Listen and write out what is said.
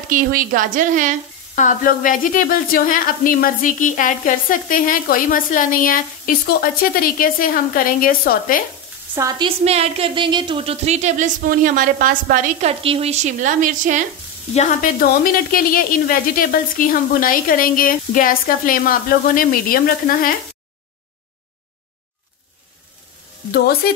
की हुई गाजर हैं। आप लोग वेजिटेबल्स जो हैं अपनी मर्जी की ऐड कर सकते हैं, कोई मसला नहीं है। इसको अच्छे तरीके से हम करेंगे सौते। साथ ही इसमें ऐड कर देंगे 2 to 3 tablespoon ही हमारे पास बारीक कट की हुई शिमला मिर्च है। यहाँ पे 2 मिनट के लिए इन वेजिटेबल्स की हम बुनाई करेंगे। गैस का फ्लेम आप लोगों ने मीडियम रखना है। 2 से